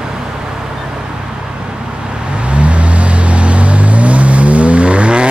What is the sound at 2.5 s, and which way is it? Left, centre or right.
Vehicle, right.